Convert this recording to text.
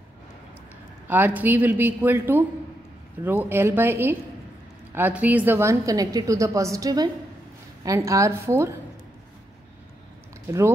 R3 will be equal to rho L by A. R3 is the one connected to the positive end, and R4 rho